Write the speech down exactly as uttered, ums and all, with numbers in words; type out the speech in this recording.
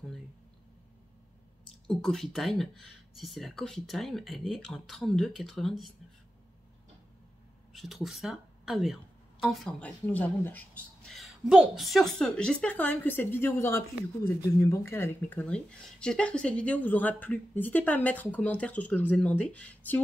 Qu'on a eu. Ou Coffee Time. Si c'est la Coffee Time, elle est en trente-deux quatre-vingt-dix-neuf. Je trouve ça aberrant. Enfin bref, nous avons de la chance. Bon, sur ce, j'espère quand même que cette vidéo vous aura plu. Du coup, vous êtes devenus bancal avec mes conneries. J'espère que cette vidéo vous aura plu. N'hésitez pas à me mettre en commentaire tout ce que je vous ai demandé. Si vous